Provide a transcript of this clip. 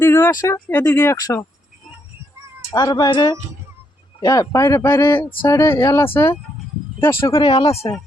এদিকে 100, এদিকে 100। আর বাইরে বাইরে বাইরে সাইডে এল আছে, 150 করে এল আছে।